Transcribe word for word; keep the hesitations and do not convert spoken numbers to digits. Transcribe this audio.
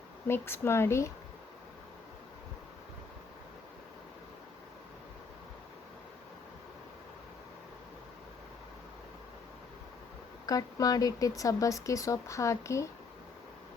Mix ಮಾಡಿ. Cut ಮಾಡಿಟ್ಟಿದ್ದ ಸಬ್ಬಸ್ಗಿ ಸೊಪ್ಪು ಹಾಕಿ.